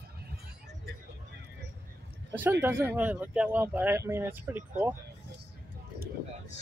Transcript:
This one doesn't really look that well, but I mean, it's pretty cool.